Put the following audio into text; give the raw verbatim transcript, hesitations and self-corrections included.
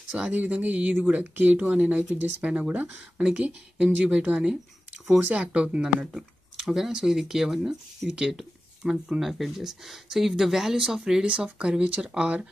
So అదేవిధంగా ఇది కూడా కే టూ అనే నైఫ్ ఎడ్జెస్ పైన కూడా మనకి MG by two అనే ఫోర్స్ యాక్ట్ అవుతుంది అన్నట్టు ఓకేనా సో ఇది కే వన్ ఇది కే టూ మనకు two knife edges so if the values of radius of curvature are.